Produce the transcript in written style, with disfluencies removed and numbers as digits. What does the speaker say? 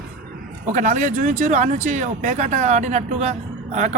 ఒక నాలుగైదు చూపించారు. ఆ నుంచి పేకాట ఆడినట్టుగా అక్కడ.